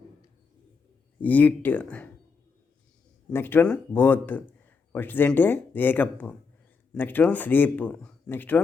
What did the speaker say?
Eat. Next one both. First ఏంటి? Wake up. Next one sleep. Next one.